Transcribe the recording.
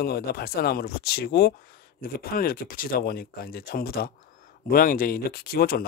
거에다 발사나무를 붙이고 이렇게 판을 이렇게 붙이다 보니까 이제 전부 다 모양이 이제 이렇게 기본적으로.